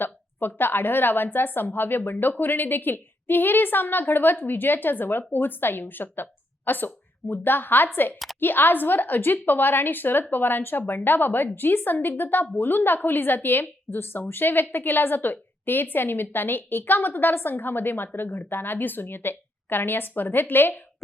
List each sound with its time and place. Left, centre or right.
0.0 s a woman's voice: left